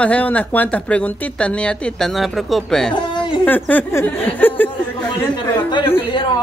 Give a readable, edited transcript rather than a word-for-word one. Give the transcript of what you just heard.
A hacer unas cuantas preguntitas, niñatita, no se preocupe. Como el interrogatorio que le dieron.